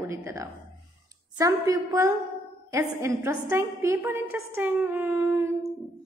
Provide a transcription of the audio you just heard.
पूरी तरह। Some people is interesting, people interesting.